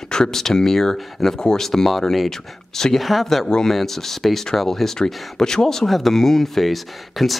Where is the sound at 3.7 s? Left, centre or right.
Centre.